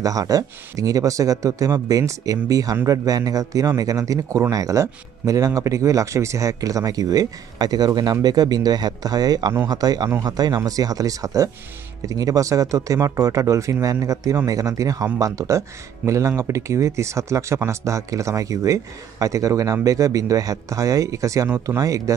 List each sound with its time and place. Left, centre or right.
0.0 s a man's voice: right